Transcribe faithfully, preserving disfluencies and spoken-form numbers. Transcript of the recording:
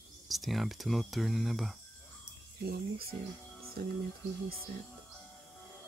Eles têm hábito noturno, né, Bá? Igual morcego, se alimentam de inseto.